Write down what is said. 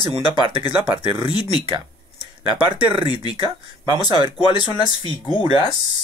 Segunda parte, que es la parte rítmica. La parte rítmica, vamos a ver cuáles son las figuras.